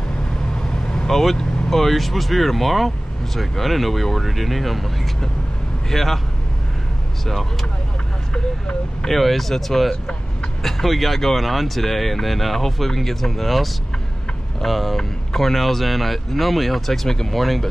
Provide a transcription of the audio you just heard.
Oh, what? Oh, you're supposed to be here tomorrow? I was like, I didn't know we ordered any. I'm like, yeah. So, anyways, that's what we got going on today, and then hopefully we can get something else. Cornell's in. I normally he'll text me good morning, but